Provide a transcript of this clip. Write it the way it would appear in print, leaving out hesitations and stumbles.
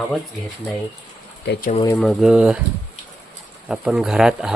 नावच घेत नाही. त्याच्यामुळे मग आपण घरात.